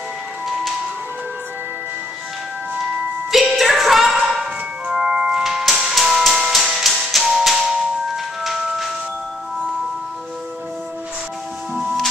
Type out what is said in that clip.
Victor Krum!